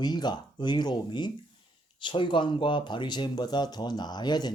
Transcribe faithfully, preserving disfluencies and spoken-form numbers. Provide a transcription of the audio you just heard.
의가, 의로움이 서기관과 바리새인보다 더 나아야 된다.